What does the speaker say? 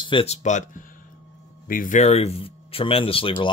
Fits, but be very tremendously reliable.